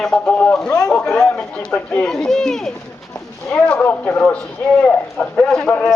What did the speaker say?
Йому було окременький такий. Є в Ромки гроші? Є. А де ж бере?